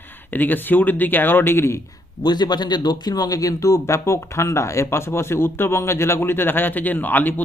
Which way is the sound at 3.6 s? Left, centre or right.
Left.